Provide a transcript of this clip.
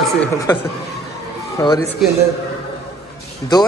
और इसके अंदर दो।